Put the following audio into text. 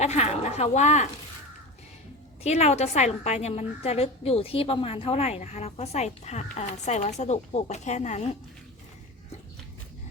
กระถางนะคะว่า ที่เราจะใส่ลงไปเนี่ยมันจะลึกอยู่ที่ประมาณเท่าไหร่นะคะ เราก็ใส่วัสดุปลูกไปแค่นั้น